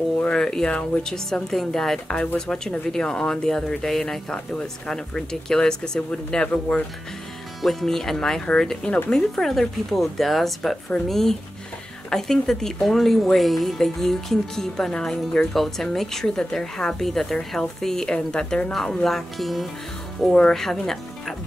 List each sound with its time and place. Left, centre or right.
0.2 s speech: centre
0.7 s speech: left
1.0 s speech: centre
2.0 s speech: centre
7.6 s speech: centre
18.7 s speech: centre
20.3 s speech: centre